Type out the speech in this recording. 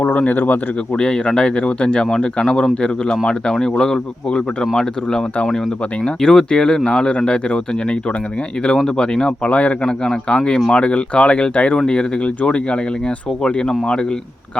ஆவலுடன் எதிர்பார்த்திருக்கக்கூடிய 2025ஆம் ஆண்டு கண்ணபுரம் தேர் திருவிழா மாட்டு தாவணி, உலக புகழ்பெற்ற மாட்டு திருவிழா தாவணி வந்து பார்த்தீங்கன்னா 27/4/2025 அன்னைக்கு தொடங்குதுங்க. இதில் வந்து பார்த்தீங்கன்னா பல்லாயிரக்கணக்கான காங்கேயம் மாடுகள், காளைகள், டயர் வண்டி எருதுகள், ஜோடி காளைகளுங்க, சோ குவாலிட்டியான மாடுகள்,